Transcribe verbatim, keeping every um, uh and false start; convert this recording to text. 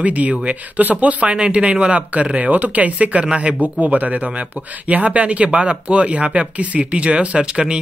भी दिए हुए। तो suppose five ninety nine वाला आप कर रहे हो तो कैसे करना है बुक वो बता देता हूँ मैं आपको। यहाँ पे आने के बाद आपको यहाँ पे आपकी सिटी जो है वो सर्च करनी।